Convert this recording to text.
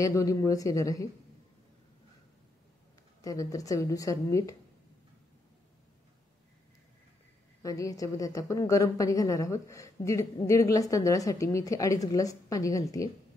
या दोन्हीमुळेच येणार आहे. त्यानंतर चवीनुसार मीठ आणि याच्यामध्ये आता आपण गरम पाणी घालणार आहोत. दीड ग्लास तांदळासाठी मी इथे 2.5 ग्लास पाणी घालते.